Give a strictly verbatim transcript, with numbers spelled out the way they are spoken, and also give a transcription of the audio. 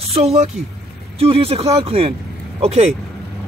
So lucky. Dude, here's a Cloud Clan. Okay.